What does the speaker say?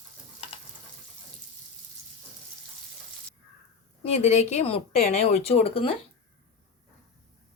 ഇനി ഇതിലേക്ക് മുട്ടയാണ് ഒഴിച്ചു കൊടുക്കുന്നത്.